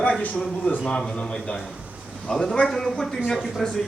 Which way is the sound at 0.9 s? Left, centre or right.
Centre.